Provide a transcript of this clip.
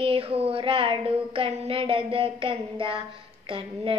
ಹೋರಾಡು ಕನ್ನಡದ ಕಂದ, ಕನ್ನಡ.